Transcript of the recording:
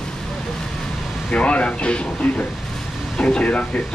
牛仔两切手鸡腿，切切人客。